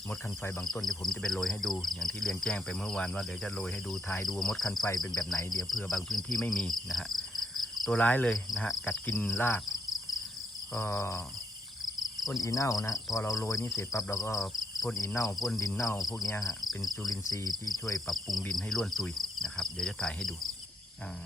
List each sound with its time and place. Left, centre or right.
0.1 s speech: left
0.6 s speech: centre
4.9 s cricket: left
5.6 s speech: centre
6.5 s cricket: centre
7.9 s speech: left
10.8 s speech: left
11.9 s cricket: left
12.4 s speech: left
16.0 s cricket: left
16.6 s cricket: centre
17.1 s cricket: left
18.1 s speech: centre